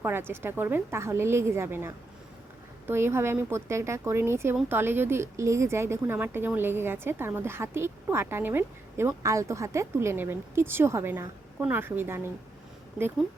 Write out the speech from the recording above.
করার চেষ্টা করবেন, তাহলে লেগে যাবে না। তো এইভাবে আমি প্রত্যেকটা করে নিয়েছি এবং তলে যদি লেগে যায়, দেখুন আমারটা যেমন লেগে গেছে, তার মধ্যে হাতে একটু আটা নেবেন এবং আলতো হাতে তুলে নেবেন, কিচ্ছু হবে না, কোনো অসুবিধা নেই। দেখুন।